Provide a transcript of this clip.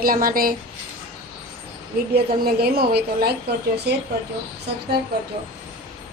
એટલા માટે વિડીયો તમને ગમ્યો હોય તો લાઈક કરજો, શેર કરજો, સબસ્ક્રાઈબ કરજો.